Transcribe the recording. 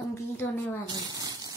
Complete होने वाले।